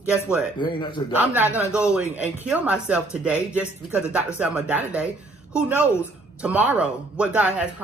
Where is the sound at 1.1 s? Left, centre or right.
Centre.